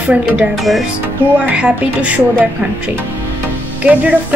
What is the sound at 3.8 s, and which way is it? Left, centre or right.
Speech, centre.